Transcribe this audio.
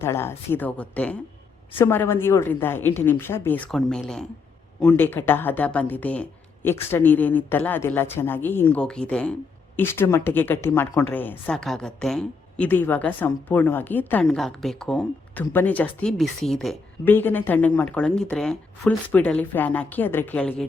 ತಳ ಸೀದೋಗುತ್ತೆ. ಸುಮಾರು ಒಂದು 7ರಿಂದ 8 ನಿಮಿಷ ಬೇಯಿಸ್ಕೊಂಡ್ಮೇಲೆ ಉಂಡೆ ಕಟ್ಟ ಹದ ಬಂದಿದೆ. ಎಕ್ಸ್ಟ್ರಾ ನೀರೇನಿತ್ತಲ್ಲ ಅದೆಲ್ಲ ಚೆನ್ನಾಗಿ ಹಿಂಗೋಗಿದೆ. ಇಷ್ಟರ ಮಟ್ಟಿಗೆ ಗಟ್ಟಿ ಮಾಡಿಕೊಂಡ್ರೆ ಸಾಕಾಗತ್ತೆ. ಇದು ಇವಾಗ ಸಂಪೂರ್ಣವಾಗಿ ತಣ್ಣಗಾಗಬೇಕು. ತುಂಬಾ ಜಾಸ್ತಿ ಬಿಸಿ ಇದೆ. ಬೇಗನೆ ತಣ್ಣಗೆ ಮಾಡ್ಕೊಳ್ಳೋಂಗಿದ್ರೆ ಫುಲ್ ಸ್ಪೀಡಲ್ಲಿ ಫ್ಯಾನ್ ಹಾಕಿ ಅದರ ಕೆಳಗೆ.